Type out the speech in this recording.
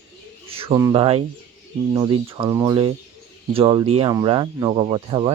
সন্ধ্যায় নদীর ঝলমলে জল দিয়ে আমরা নৌকাপথে আবার।